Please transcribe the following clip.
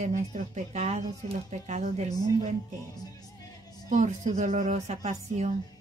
De nuestros pecados y los pecados del mundo entero. Por su dolorosa pasión.